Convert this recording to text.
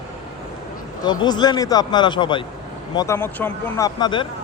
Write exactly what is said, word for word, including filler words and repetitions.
তো বুঝলেনই তো আপনারা সবাই, মতামত সম্পূর্ণ আপনাদের।